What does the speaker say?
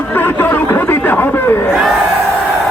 রুখে দিতে হবে।